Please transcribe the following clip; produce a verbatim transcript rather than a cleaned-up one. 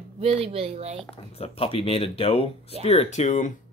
Really, really like. It's a puppy made of dough. Yeah. Spiritomb.